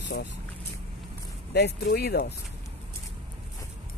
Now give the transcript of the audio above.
Destruidos.